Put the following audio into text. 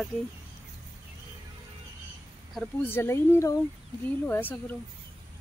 की खरबूज जले ही नहीं रहो, गीलो है सब रो।